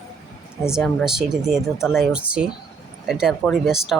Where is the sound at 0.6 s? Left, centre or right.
Centre.